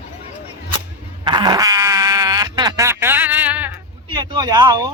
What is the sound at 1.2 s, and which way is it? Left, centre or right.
Fart, centre.